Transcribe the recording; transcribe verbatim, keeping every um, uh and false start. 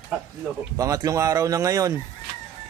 Pangatlong araw na ngayon.